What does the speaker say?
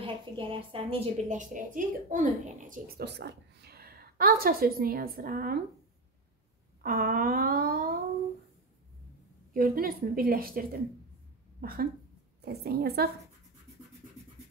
Hərfi gələrsə necə birləşdirəcəyik, onu öyrənəcəyik dostlar. Alça sözünü yazıram. Al. Gördünüzmü? Birləşdirdim. Baxın, təzədən yazaq.